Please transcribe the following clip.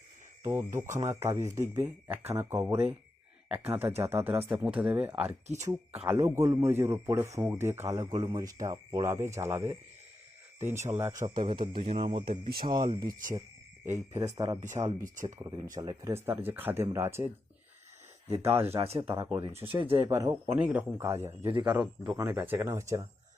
তো দুখানা তাবিজ লিখবে, একখানা কবরে, একখানা তার যাতায়াতের রাস্তায় পুঁতে দেবে, আর কিছু কালো গোলমরিচের উপরে ফুঁক দিয়ে কালো গোলমরিচটা পোড়াবে, জ্বালাবে। তো ইনশাল্লাহ এক সপ্তাহের ভেতর দুজনের মধ্যে বিশাল বিচ্ছেদ, এই ফেরেশতারা বিশাল বিচ্ছেদ করে দেবে ইনশাল্লাহ। ফেরেশতার যে খাদেমরা আছে, যে দাসরা আছে, তারা করে দিন। সে যে এবার হোক, অনেক রকম কাজ হয়। যদি কারো দোকানে বেচাকেনা হচ্ছে না,